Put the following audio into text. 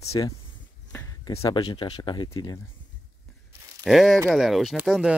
Ser. Quem sabe a gente acha carretilha, né? É, galera, hoje nós tá andando.